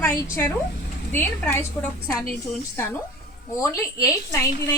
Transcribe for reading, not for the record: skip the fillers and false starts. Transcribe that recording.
ఇచ్చారు. దీని ప్రైస్ కూడా ఒకసారి నేను చూపిస్తాను. ఓన్లీ 899.